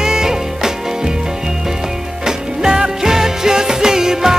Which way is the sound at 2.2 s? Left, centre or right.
Right.